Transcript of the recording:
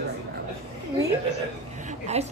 Me? I